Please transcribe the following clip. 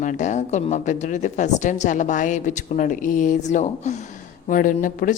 మా పెద్దోడైతే first time చాలా బాగా వేయించుకున్నాడు. ఈ ఏజ్లో వాడు ఉన్నప్పుడు.